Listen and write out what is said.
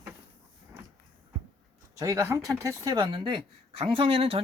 저희가 한참 테스트 해봤는데 강성에는